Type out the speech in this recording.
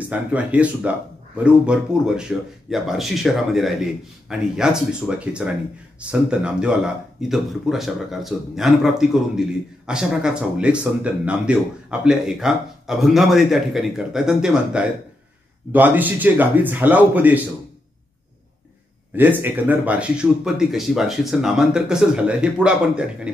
स्थान किंवा हे सुद्धा भरपूर वर्ष या बार्शी शहरामध्ये राहिले आणि याच विसोबा खेचरांनी संत नामदेवाला इथं भरपूर अशा प्रकारचं ज्ञानप्राप्ती करून दिली. अशा प्रकारचा उल्लेख संत नामदेव आपल्या एका अभंगामध्ये त्या ठिकाणी करतायत आणि ते म्हणतायत, द्वादशीचे गावी झाला उपदेश. म्हणजेच एकंदर बार्शीची उत्पत्ती कशी, बार्शीचं नामांतर कसं झालं हे पुढे आपण त्या ठिकाणी.